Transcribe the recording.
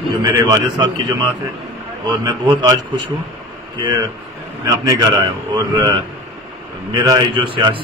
जो मेरे वालिद साहब की जमात है और मैं बहुत आज खुश हूँ कि मैं अपने घर आया हूँ और मेरा ये जो सियासी।